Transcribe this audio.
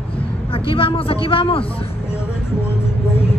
Aquí vamos, aquí vamos.